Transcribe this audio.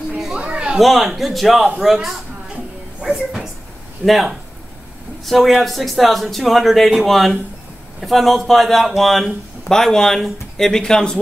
1. Good job, Brooks. Now, so we have 6,281. If I multiply that 1 by 1, it becomes